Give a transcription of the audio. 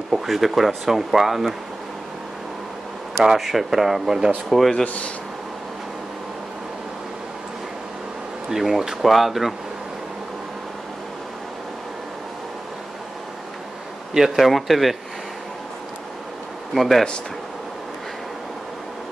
Um pouco de decoração, quadro, caixa para guardar as coisas. Ali um outro quadro. E até uma TV modesta.